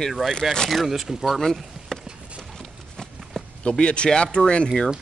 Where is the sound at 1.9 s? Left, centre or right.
Centre.